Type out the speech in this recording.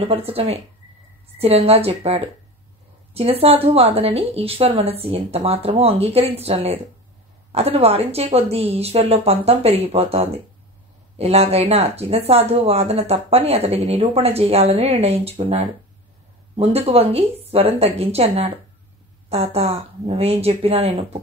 పరచటమే స్థిరంగా చెప్పాడు. చిన్నసాధు వాదనని ఈశ్వర్ మనస్సు ఎంత మాత్రమూ అంగీకరించడం లేదు. అతడు వారించే కొద్దీ ఈశ్వర్లో పంతం పెరిగిపోతోంది. ఎలాగైనా చిన్నసాధు వాదన తప్పని అతడికి నిరూపణ చేయాలని నిర్ణయించుకున్నాడు. ముందుకు వంగి స్వరం తగ్గించి అన్నాడు, తాత, నువ్వేం చెప్పినా నేను.